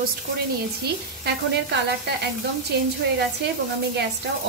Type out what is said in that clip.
Roast করে নিয়েছি। এখন এর কালারটা একদম চেঞ্জ হয়ে গেছে এবং আমি গ্যাসটাও